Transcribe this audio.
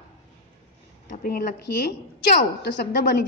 તો આપણે અહીંયા લખીએ ચૌ, તો શબ્દ બની.